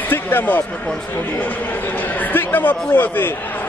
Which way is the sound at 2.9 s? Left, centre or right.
Left.